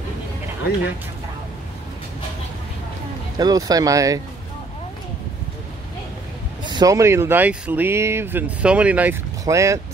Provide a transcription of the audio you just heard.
Hello, Saimai. So many nice leaves and so many nice plants.